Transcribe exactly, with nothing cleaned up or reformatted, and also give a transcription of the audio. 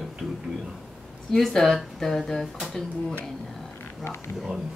To do it. Use the, the, the cotton wool and uh, rub. The on.